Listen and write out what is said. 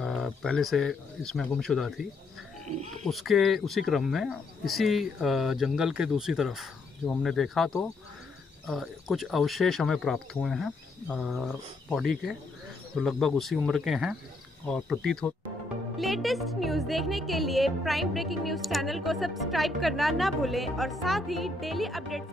पहले से इसमें गुमशुदा थी। तो उसी क्रम में इसी जंगल के दूसरी तरफ जो हमने देखा तो कुछ अवशेष हमें प्राप्त हुए हैं बॉडी के, जो लगभग उसी उम्र के हैं और प्रतीत हो। लेटेस्ट न्यूज़ देखने के लिए prime breaking news channel को सब्सक्राइब करना ना भूलें और साथ ही डेली अपडेट्स।